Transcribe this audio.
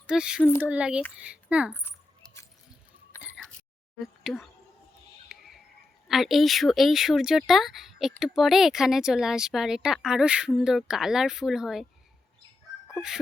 এত সুন্দর লাগে না একটু। আর এই সূর্যটা একটু পরে এখানে চলে আসবে, আর এটা আরও সুন্দর কালারফুল হয়, খুব।